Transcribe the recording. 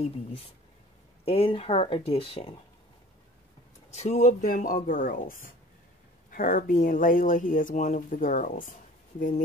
Babies in her edition. Two of them are girls. Her being Layla, he is one of the girls. Then